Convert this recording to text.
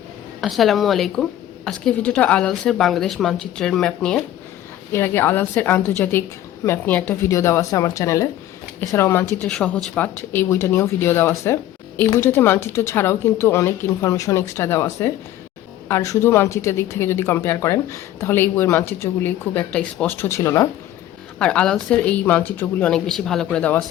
আসসালামু আলাইকুম। আজকে ভিডিওটা আলালসের বাংলাদেশ মানচিত্রের ম্যাপ নিয়ে। এর আগে আলালসের আন্তর্জাতিক ম্যাপ নিয়ে একটা ভিডিও দেওয়া আছে আমার চ্যানেলে। এছাড়াও মানচিত্রের সহজ পাঠ এই বইটা নিয়েও ভিডিও দেওয়া আছে। এই বইটাতে মানচিত্র ছাড়াও কিন্তু অনেক ইনফরমেশন এক্সট্রা দেওয়া আছে। আর শুধু মানচিত্রের দিক থেকে যদি কম্পেয়ার করেন তাহলে এই বইয়ের মানচিত্রগুলি খুব একটা স্পষ্ট ছিল না। আর আলালসের এই মানচিত্রগুলি অনেক বেশি ভালো করে দেওয়া আছে।